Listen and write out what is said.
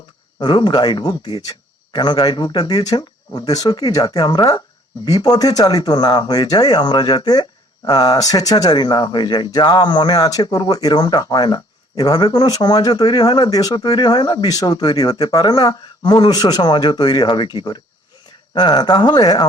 রূপ guide book দিয়েছেন। কেন গাইড বুকটা দিয়েছেন? উদ্দেশ্য কি? যাতে আমরা বিপথে চালিত না হয়ে যাই, আমরা যাতে স্বেচ্ছাচারী না হয়ে যাই, যা মনে আছে করব এরকমটা হয় না। এভাবে কোনো সমাজও তৈরি হয় না, দেশও তৈরি হয় না, বিশ্বও তৈরি হতে পারে না, মনুষ্য সমাজও তৈরি হবে কি করে? হ্যাঁ, তাহলে।